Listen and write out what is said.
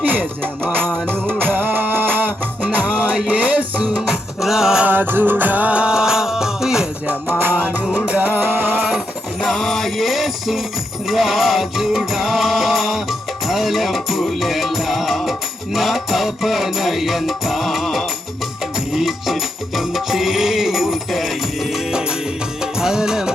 యజమానుడా నా యేసు రాజుడా, యజమానుడా నా యేసు రాజుడా. తలంపులెల్లా నా తపన ఎంత నీ చిత్తం చేయుటయే.